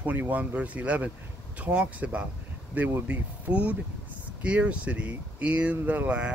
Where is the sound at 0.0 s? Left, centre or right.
Right.